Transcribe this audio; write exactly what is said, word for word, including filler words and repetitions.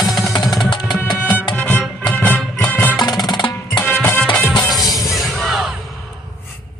(no speech)